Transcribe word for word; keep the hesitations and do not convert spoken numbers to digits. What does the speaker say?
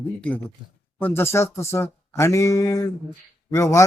विकलं जातं. पण जशाच तसं आणि व्यवहार.